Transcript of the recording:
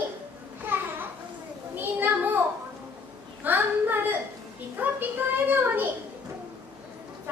みんなもまんまるピカピカ笑顔に。